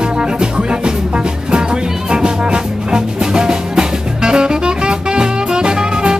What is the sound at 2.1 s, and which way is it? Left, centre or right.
Music, centre.